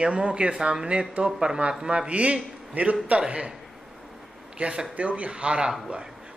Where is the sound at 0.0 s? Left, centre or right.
Right.